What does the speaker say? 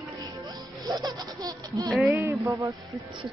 Ey babası.